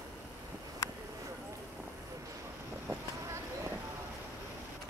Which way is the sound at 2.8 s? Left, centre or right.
Right.